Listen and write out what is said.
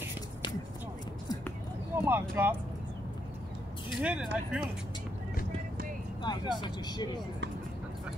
Come on, Chop. You hit it. I feel it. That was just such a shitty.